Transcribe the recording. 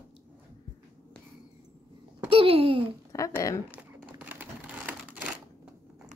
7. 7.